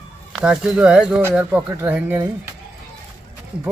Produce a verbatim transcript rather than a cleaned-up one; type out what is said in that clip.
ताकि जो है जो एयर पॉकेट रहेंगे नहीं।